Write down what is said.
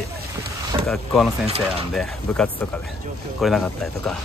学校の先生なんで、部活とかで来れなかったりとか。